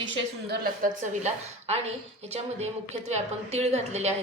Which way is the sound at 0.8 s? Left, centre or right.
Right.